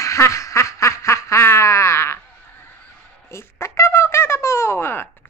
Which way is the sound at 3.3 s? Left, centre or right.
Left.